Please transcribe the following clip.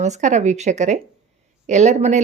ನಮಸ್ಕಾರ ವೀಕ್ಷಕರೇ, ಎಲ್ಲರ ಮನೇಲಿ.